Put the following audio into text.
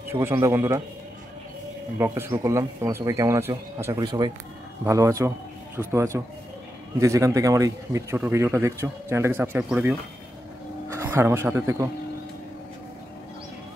শুভ সন্ধ্যা বন্ধুরা, ব্লগটা শুরু করলাম। তোমরা সবাই কেমন আছো? আশা করি সবাই ভালো আছো, সুস্থ আছো। যে যেখান থেকে আমার এই ছোটো ভিডিওটা দেখছো, চ্যানেলটাকে সাবস্ক্রাইব করে দিও আর আমার সাথে থেকো।